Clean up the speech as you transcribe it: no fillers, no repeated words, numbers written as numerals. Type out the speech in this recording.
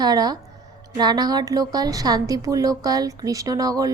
ছাড়া Ranaghat local, Shantipur local, Krishnanagar.